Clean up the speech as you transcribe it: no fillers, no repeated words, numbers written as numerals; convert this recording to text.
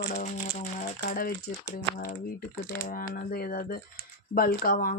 தொடங்குறவங்க, கடை வச்சுருக்கிறவங்க, வீட்டுக்கு தேவையானது ஏதாவது பல்காக வாங்க.